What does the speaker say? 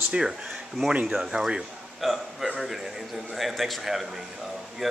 Steere. Good morning, Doug. How are you? Very, very good, Andy, and thanks for having me.